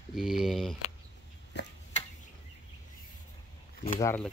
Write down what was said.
Y darle.